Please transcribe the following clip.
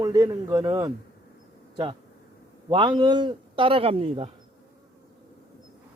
내는 거는, 자, 왕을 따라갑니다.